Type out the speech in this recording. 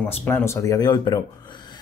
Más planos a día de hoy, pero.